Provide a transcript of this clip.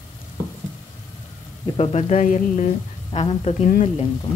ഇപ്പോൾ ബദ എള്ള് അങ്ങനത്തെ തിന്നില്ലെങ്കും.